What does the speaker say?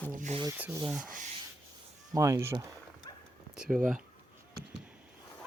Лобове ціле. Майже ціле.